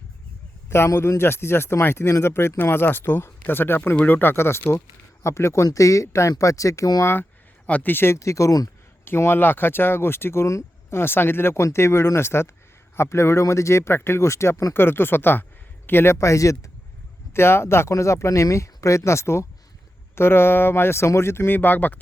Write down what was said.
त्यामधून जास्तीत जास्त माहिती देण्याचा प्रयत्न माझा असतो. त्यासाठी आपण व्हिडिओ टाकत असतो. आपले कोणतेही टाईमपासचे किंवा अतिशयोक्ती करून किंवा लाखाच्या गोष्टी करून सांगितलेल्या कोणतेही व्हिडिओ नसतात. आपल्या व्हिडिओमध्ये जे प्रॅक्टिकल गोष्टी आपण करतो, स्वतः केल्या पाहिजेत, त्या दाखवण्याचा आपला नेहमी प्रयत्न असतो. तर माझ्यासमोर जी तुम्ही बाग बघता.